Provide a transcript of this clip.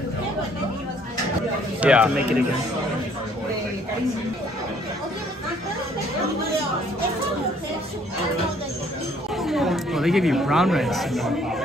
Yeah. To make it again. Well, they give you brown rice.